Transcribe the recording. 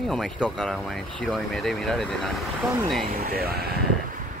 お前人からお前白い目で見られて何しとんねん言うて、お前。